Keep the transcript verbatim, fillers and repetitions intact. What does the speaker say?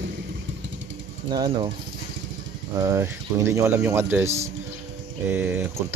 Na ano, uh, kung hindi nyo alam yung address, eh, contact.